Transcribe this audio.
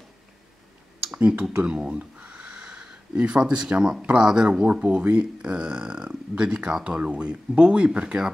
in tutto il mondo. Infatti si chiama Prader War Bowie, dedicato a lui. Bowie perché era